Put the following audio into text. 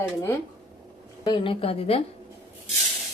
ಇದ್ದೀನಿ. ಎಣ್ಣೆ ಕಾದಿದೆ.